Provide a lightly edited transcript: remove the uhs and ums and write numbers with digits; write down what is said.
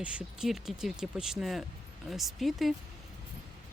Що тільки-тільки почне спіти.